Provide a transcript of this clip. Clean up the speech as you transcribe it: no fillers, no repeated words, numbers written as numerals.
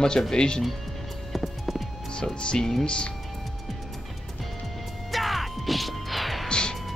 Much evasion. So it seems. Die!